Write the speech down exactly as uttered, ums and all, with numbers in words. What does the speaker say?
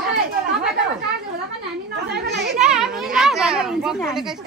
तपाईँको गाडी हुँदा पनि हामी नचाहेको।